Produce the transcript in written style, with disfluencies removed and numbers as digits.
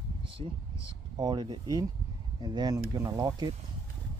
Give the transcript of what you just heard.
See, it's already in, and then we're gonna lock it.